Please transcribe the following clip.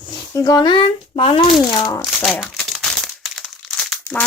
이거는 10,000원이었어요.